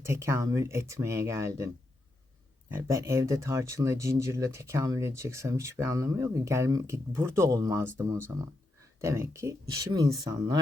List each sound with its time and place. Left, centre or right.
0.0 s speech: centre